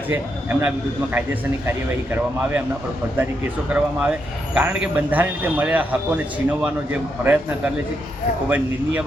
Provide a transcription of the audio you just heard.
છે, એમના વિરુદ્ધમાં કાયદેસરની કાર્યવાહી કરવામાં આવે, એમના પર ફોજદારી કેસો કરવામાં આવે, કારણ કે બંધારણ રીતે મળેલા હકોને છીનવવાનો જે પ્રયત્ન કરેલ છે એ ખૂબ જ નિંદનીય.